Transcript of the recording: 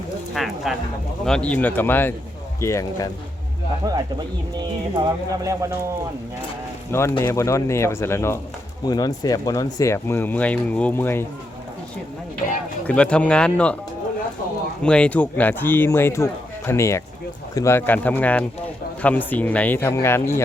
ห่างกัน นอนอิ่มแล้วก็มาแกล้งกัน บางคนอาจจะมาอิ่มนี่เพราะว่าไม่แรงว่านอนเนี่ย นอนแหน่บ่นอนแหน่ไปซั่นละเนาะมื้อนอนแซ่บบ่นอนแซ่บมื้อเมื่อยมื้อบ่เมื่อยขึ้นมาทำงานเนาะเมื่อยทุกหน้าที่เมื่อยทุกแผนกขึ้นว่าการทำงานทำสิ่งไหนทำงานอิหยัง